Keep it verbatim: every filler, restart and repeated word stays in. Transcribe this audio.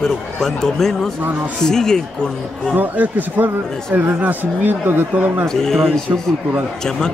Pero cuando menos No, no, sí. siguen con, con No, es que se fue el, el renacimiento de toda una tradición Sí, sí, sí. cultural. Chamacos.